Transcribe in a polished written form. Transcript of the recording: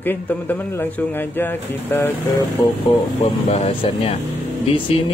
Oke teman-teman, langsung aja kita ke pokok pembahasannya. Di sini.